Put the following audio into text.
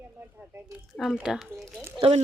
আমটা। তবে।